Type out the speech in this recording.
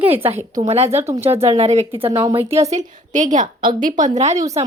घ्यायचं आहे. तुम्हाला जर तुमच्या जळणाऱ्या व्यक्तीचं नाव माहिती असेल ते घ्या. अगदी 15 दिवसामध्ये.